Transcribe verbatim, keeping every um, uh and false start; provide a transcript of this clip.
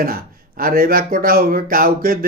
না। আর এই বাক্যটা হবে কাউকে।